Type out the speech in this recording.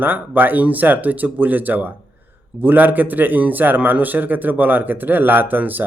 বা ইনসার তো হচ্ছে ভুলে যাওয়া। ভুলার ক্ষেত্রে ইনসার, মানুষের ক্ষেত্রে বলার ক্ষেত্রে লা তানসা।